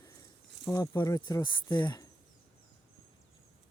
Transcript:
Папороть росте.